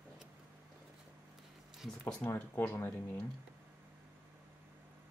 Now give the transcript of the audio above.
Запасной кожаный ремень.